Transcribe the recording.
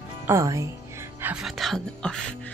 I have a ton of